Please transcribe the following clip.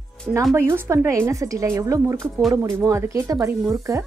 நம்ம யூஸ் பண்ணுற எண்ணெய் சட்டியில் எவ்வளோ முறுக்கு போட முடியுமோ அதுக்கேற்ற மாதிரி முறுக்கை.